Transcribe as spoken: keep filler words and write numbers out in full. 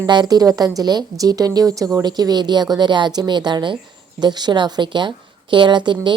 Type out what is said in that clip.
രണ്ടായിരത്തി ഇരുപത്തഞ്ചിലെ G twenty ഉച്ചകോടിക്ക് വേദിയാകുന്ന രാജ്യം ഏതാണ്? ദക്ഷിണാഫ്രിക്ക. കേരളത്തിന്റെ.